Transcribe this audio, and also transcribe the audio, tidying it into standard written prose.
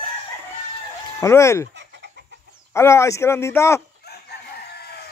Manuel! Ano, ayos ka lang dito?